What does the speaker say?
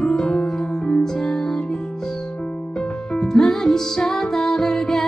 Rujom Jarvis, bet mani šatā.